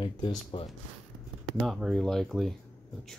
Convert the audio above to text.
Make this, but not very likely. The